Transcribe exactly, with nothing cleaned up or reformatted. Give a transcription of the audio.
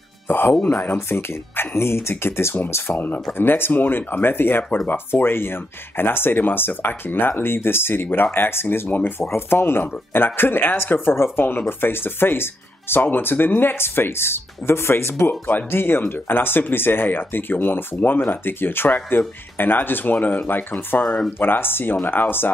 The whole night I'm thinking, I need to get this woman's phone number. The next morning, I'm at the airport about four A M and I say to myself, I cannot leave this city without asking this woman for her phone number. And I couldn't ask her for her phone number face to face, so I went to the next face, the Facebook. I D M'd her and I simply said, hey, I think you're a wonderful woman. I think you're attractive. And I just wanna like confirm what I see on the outside.